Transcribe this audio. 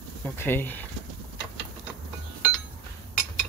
Okay.